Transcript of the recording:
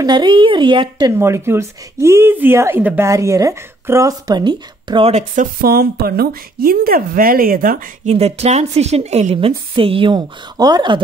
நிறைய reactant molecules ஈஸியாக இந்த பேரியரை கிராஸ் பண்ணி ப்ராடக்ட்ஸை ஃபார்ம் பண்ணும். இந்த வேலையை தான் இந்த டிரான்சிஷன் எலிமெண்ட்ஸ் செய்யும். ஆர்.